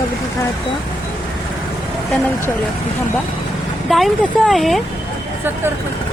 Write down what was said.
तिथं आहेत त्या. त्यांना विचारूया आपण, थांबा. डाळिंब कसं आहे? 70 रुपये.